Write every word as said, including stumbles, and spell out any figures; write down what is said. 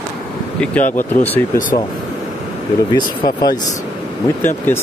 O que que a água trouxe aí, pessoal? Pelo visto faz muito tempo que esse